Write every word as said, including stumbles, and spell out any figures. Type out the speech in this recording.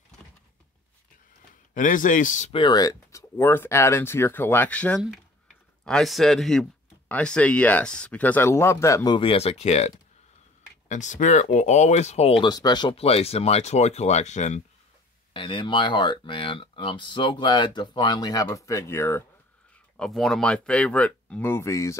And is a Spirit worth adding to your collection? I said he, I say yes, because I loved that movie as a kid. And Spirit will always hold a special place in my toy collection and in my heart, man. And I'm so glad to finally have a figure of one of my favorite movies.